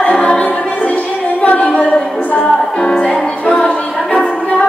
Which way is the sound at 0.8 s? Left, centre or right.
Left.